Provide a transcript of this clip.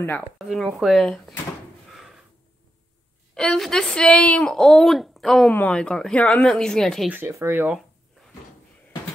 Out. Real quick. It's the same old. Oh my god. Here, I'm at least gonna taste it for y'all.